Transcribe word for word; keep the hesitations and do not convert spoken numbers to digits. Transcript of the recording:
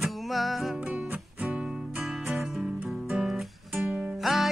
Tu mar.